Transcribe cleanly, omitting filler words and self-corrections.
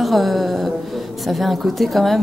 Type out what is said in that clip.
Ça avait un côté quand même.